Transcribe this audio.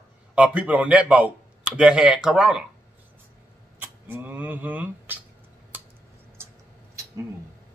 of people on that boat that had corona.